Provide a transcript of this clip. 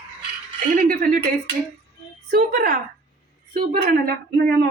എങ്ങനെയുണ്ട് ഫെല്ലു ടേസ്റ്റ്? സൂപ്പറാ, സൂപ്പറാണല്ലോ. എന്നാ ഞാൻ.